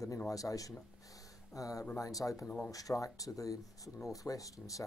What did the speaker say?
The mineralisation remains open along strike to the sort of northwest and south.